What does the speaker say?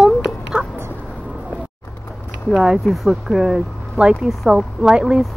Pot. You guys, these look good. Lightly